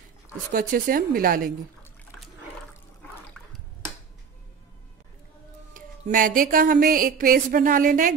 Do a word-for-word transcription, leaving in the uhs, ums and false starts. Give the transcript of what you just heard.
इसको अच्छे से हम मिला लेंगे। मैदे का हमें एक पेस्ट बना लेना है।